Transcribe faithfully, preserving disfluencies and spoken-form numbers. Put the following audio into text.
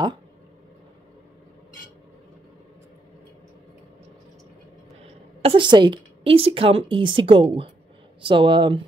As I say, easy come, easy go. So um,